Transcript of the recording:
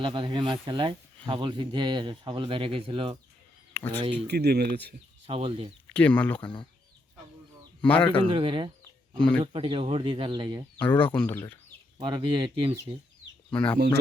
পাথরি মাছ চালায় শাবল সিদ্ধে শাবল বেড়ে গেছিল। ওই কি দিয়ে মেরেছে? শাবল দিয়ে। কে মারলো কেন? মারার কারণ? কেন্দ্র করে মানে জোট পার্টিকে ভোট দিয়ে তার লাগে। আর ওরা কোন দলের? ওরা বিয়ে টিএমসি। মানে আপনার।